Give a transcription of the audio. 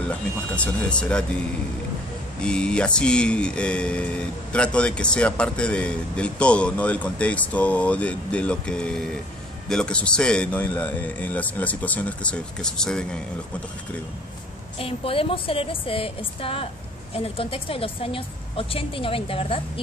Las mismas canciones de Cerati, y así trato de que sea parte del todo, ¿no? Del contexto, de lo que sucede, ¿no? En las situaciones que suceden en los cuentos que escribo. En Podemos Ser Héroes está en el contexto de los años 80 y 90, ¿verdad?